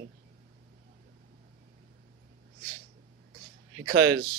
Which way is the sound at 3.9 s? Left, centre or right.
Right.